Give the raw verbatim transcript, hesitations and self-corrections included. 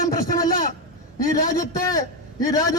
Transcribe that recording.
പ്രശ്നമല്ല. ഈ രാജ്യത്തെ ഈ രാജ്യ.